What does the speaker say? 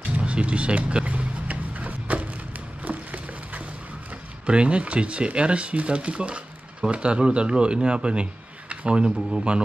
Masih disegel. Brandnya JJR sih, tapi kok, oh, tar dulu, ini apa nih? Oh, ini buku manual.